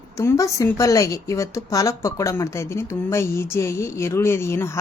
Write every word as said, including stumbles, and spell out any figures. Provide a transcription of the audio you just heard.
ತುಂಬ ಸಿಂಪಲ್ಲಾಗಿ ಇವತ್ತು ಪಾಲಕ್ ಪಕೋಡ ಮಾಡ್ತಾ ಇದ್ದೀನಿ. ತುಂಬ ಈಸಿಯಾಗಿ, ಈರುಳ್ಳಿ ಅದು ಏನು.